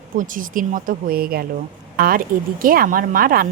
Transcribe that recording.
25 দিন মতো হয়ে গেল। আর এদিকে আমার মা রান্না।